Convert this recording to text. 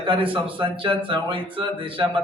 सहकारी संस्थांच्या चळवळीचं देशामध्ये.